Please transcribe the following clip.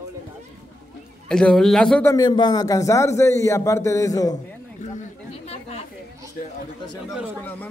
El de doble lazo también van a cansarse y aparte de eso.